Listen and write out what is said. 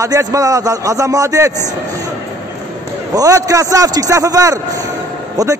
Молодец, Азам, молодец. Вот красавчик, Сафар. Вот.